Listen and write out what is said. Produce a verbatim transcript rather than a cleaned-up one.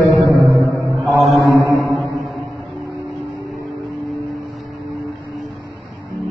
Amen.